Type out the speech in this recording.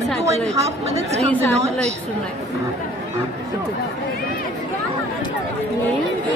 2.5 minutes from the launch. Satellites ఉన్నాయి.